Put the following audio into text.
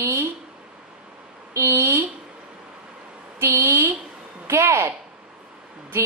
E T, get. D.